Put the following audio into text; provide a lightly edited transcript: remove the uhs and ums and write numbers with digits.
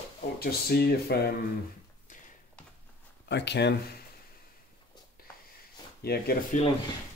I'll just see if I can, yeah, get a feeling.